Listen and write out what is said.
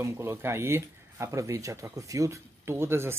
Vamos colocar aí. Aproveite e já troca o filtro. Todas as